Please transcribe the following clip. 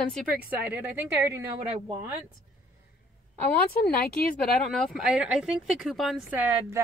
I'm super excited. I think I already know what I want. I want some Nikes, but I don't know if I think the coupon said